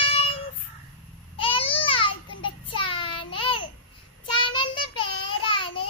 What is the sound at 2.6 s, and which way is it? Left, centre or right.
Child singing, centre.